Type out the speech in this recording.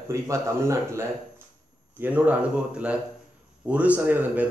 குறிப்பாக தமிழ்நாட்டில் என்னோட அனுபவத்தில் 1% பேர்.